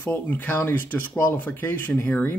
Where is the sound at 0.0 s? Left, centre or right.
Left.